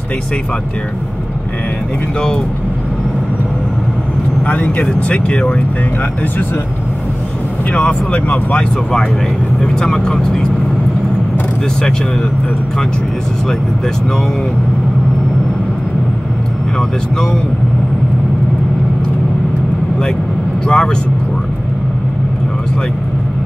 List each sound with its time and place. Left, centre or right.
2.1 s speech: centre
4.4 s speech: left
7.7 s speech: left
9.6 s speech: centre
16.7 s speech: centre
20.6 s speech: centre